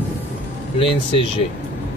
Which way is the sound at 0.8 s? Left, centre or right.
Left.